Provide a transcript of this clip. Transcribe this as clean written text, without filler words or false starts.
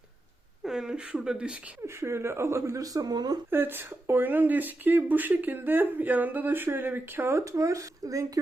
Aynen, şurada disk. Şöyle alabilirsem onu. Evet, oyunun diski bu şekilde. Yanında da şöyle bir kağıt var. Link.